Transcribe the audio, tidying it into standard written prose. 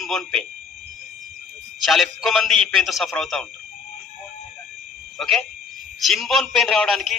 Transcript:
Bone pain చాలా ఎక్కువ మంది ఈ పెయిన్తో సఫర్ అవుతూ ఉంటారు. ఓకే, చిన్ బోన్ పెయిన్ రావడానికి